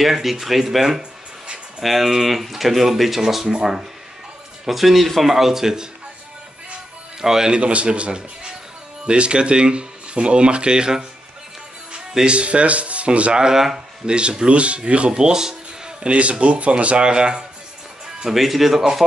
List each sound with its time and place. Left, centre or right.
0.0 s speech: centre
4.6 s speech: centre
7.2 s speech: centre
7.5 s speech: right
12.2 s speech: right
13.4 s speech: centre
14.0 s speech: right
15.1 s music: centre
16.1 s speech: right
18.2 s speech: centre